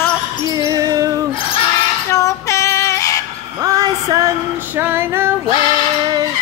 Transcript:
You my sunshine away.